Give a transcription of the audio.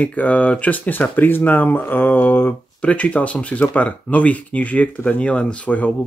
Čestne sa priznám, prečítal som si zo pár nových knižiek, teda nielen svojho obľúbeného.